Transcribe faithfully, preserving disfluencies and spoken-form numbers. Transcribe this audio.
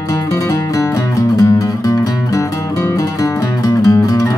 (no speech)